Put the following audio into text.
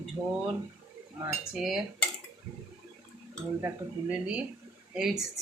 ঝোল মাছের ঝোলটা একটু তুলে নিই। এই।